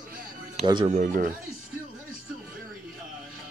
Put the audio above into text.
That's him right there. That is still very.